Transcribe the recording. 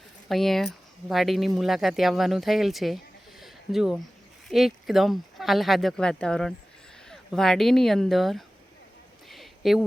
અહીંયા વાડીની મુલાકાતે આવવાનું થયેલ છે. જુઓ, એકદમ આહલાદક વાતાવરણ વાડીની અંદર એવું.